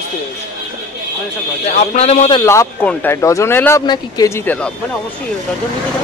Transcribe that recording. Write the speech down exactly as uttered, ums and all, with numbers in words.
আপনাদের মতে লাভ কোনটায়, ডজনে লাভ নাকি কেজিতে লাভ? মানে অবশ্যই ডজন নিতে।